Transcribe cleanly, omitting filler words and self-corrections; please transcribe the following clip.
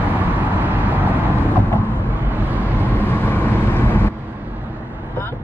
Huh?